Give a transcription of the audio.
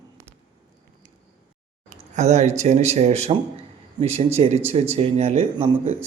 അത് അഴിച്ചതിന് ശേഷം മെഷീൻ ചെരിച്ച് വെച്ച് കഴിഞ്ഞാൽ നമുക്ക്.